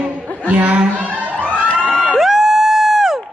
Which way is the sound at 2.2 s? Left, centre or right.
Centre.